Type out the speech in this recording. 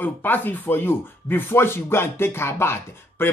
Pass it for you before she go and take her bath.